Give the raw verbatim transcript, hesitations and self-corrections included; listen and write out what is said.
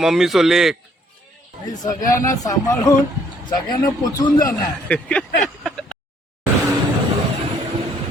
मम्मीचो लेक. मी सगळ्यांना सांभाळून सगळ्यांना पोचून जाणार.